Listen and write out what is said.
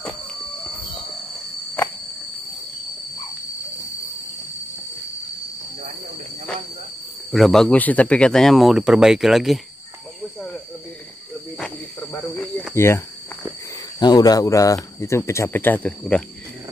Jalannya udah nyaman, Kak. Udah bagus sih, tapi katanya mau diperbaiki lagi. Bagus lah, lebih diperbarui ya. Iya. Nah, udah itu pecah-pecah tuh, udah.